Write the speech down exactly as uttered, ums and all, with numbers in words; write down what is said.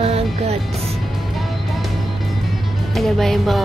Gods. Ada Bible.